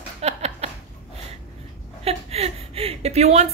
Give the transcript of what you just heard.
If you want